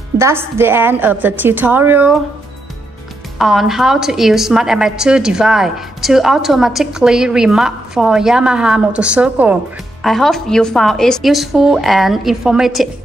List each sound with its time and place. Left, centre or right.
0.2 s a woman's voice: centre
3.3 s a woman's voice: centre